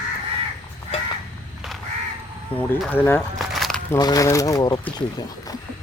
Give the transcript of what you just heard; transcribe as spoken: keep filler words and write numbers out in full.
മൂടി അതിനെ നമുക്കങ്ങനെ ഉറപ്പിച്ച് വയ്ക്കാം.